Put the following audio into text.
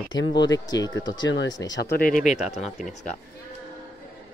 展望デッキへ行く途中のですね、シャトルエレベーターとなっていますが。